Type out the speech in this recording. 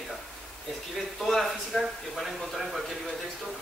Escribe toda la física que pueden encontrar en cualquier libro de texto.